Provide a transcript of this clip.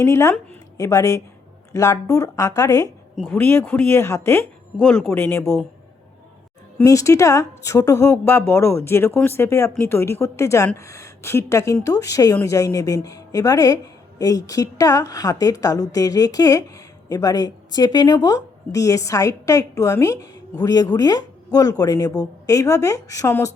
নিলাম। এবারে লাড্ডুর আকারে ঘুরিয়ে ঘুরিয়ে হাতে গোল করে নেব। মিষ্টিটা ছোট হোক বা বড়, যেরকম শেপে আপনি তৈরি করতে যান, ক্ষীরটা কিন্তু সেই অনুযায়ী নেবেন। এবারে এই ক্ষীরটা হাতের তালুতে রেখে এবারে চেপে নেব, দিয়ে সাইডটা একটু আমি ঘুরিয়ে ঘুরিয়ে গোল করে নেব। এইভাবে সমস্ত।